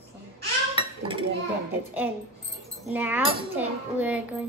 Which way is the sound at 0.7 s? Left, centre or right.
Centre.